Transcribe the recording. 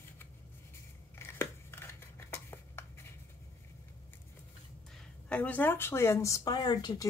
I was actually inspired to do